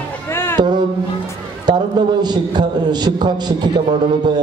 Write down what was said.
তরুণ তারুণ্যময়ী শিক্ষক শিক্ষিকা মণ্ডলীদের।